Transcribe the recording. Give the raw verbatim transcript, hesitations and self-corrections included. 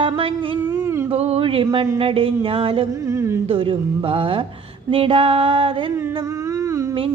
മഞ്ഞിൻ പൂഴി മണ്ണടിഞ്ഞാലും തുരുമ്പ നിടാതെന്നും.